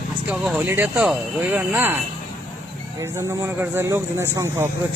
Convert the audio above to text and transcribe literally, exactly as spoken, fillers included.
আজকে হলিডে তো, রবিবার না, এর জন্য মনে করে যে লোকজনের সংখ্যা প্রচুর।